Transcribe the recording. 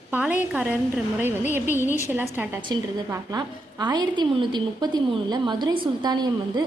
பாளையக்காரர்ன்ற முறை வந்து எப்படி இனிஷியலாக ஸ்டார்ட் ஆச்சுன்றதை பார்க்கலாம். 1333 மதுரை சுல்தானியம் வந்து